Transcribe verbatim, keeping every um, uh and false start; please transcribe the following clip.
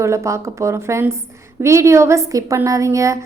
பார்க்க போகிறோம் ஃப்ரெண்ட்ஸ். வீடியோவை ஸ்கிப் பண்ணாதீங்க.